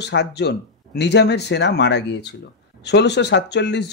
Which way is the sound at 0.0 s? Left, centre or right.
Left.